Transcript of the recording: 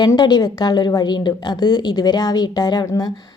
രണ്ടടി വെക്കാനുള്ളൊരു വഴിയുണ്ട്. അത് ഇതുവരെ ആ വീട്ടുകാർ അവിടുന്ന്.